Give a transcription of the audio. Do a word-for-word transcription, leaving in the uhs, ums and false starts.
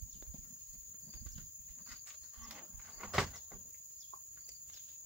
(no speech)